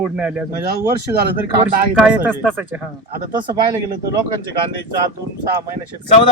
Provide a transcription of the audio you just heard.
नाही आली अजून. म्हणजे वर्ष झालं तरी कांदा आहे काय तसाच आहे. तसंच आहे, हा. आता तसं पाहायला गेलं तर लोकांचे कांदे 4, 2, 6 महिने शेतकरी. 14.